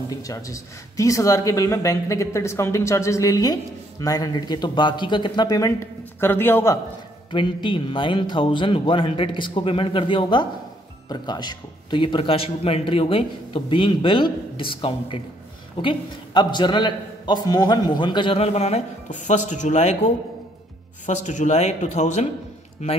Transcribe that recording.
Charges. 30,000 के bill में bank ने कितने डिस्काउंटिंग चार्जेस ले लिए? 900 के। तो बाकी का कितना पेमेंट कर दिया होगा? 29,100 किसको पेमेंट कर दिया होगा? प्रकाश को। तो ये प्रकाश की बुक में एंट्री हो गई, तो being bill discounted. Okay, अब जर्नल ऑफ मोहन, मोहन का जर्नल बनाना है, तो 1 जुलाई को, 1 जुलाई 2019।